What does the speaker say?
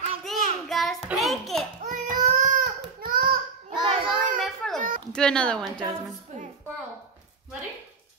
Thing, gotta spank it. Oh, no, no. It's only meant for the. Do another one, Jasmine. Ready?